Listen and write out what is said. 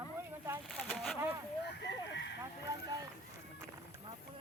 Amoy, man tayo sa bola. Kaso lang kay. Mapuy.